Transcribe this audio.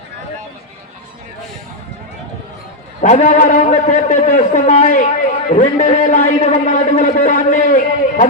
10వ రౌండ్ పూర్తి చేస్తున్నాయి. 2500 అడుగుల దూరాన్ని.